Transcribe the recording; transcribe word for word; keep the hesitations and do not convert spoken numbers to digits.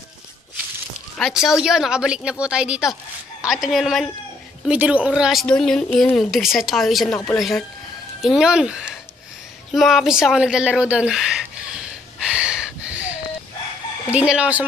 At so yun, nakabalik na po tayo dito. Nakita nyo naman, may dalawang oras doon yun. Yun, yung dagsa tsaka yung isang nakapulang shirt. Yun yun. Yung mga kapinsa ko naglalaro doon. Hindi na lang ako sa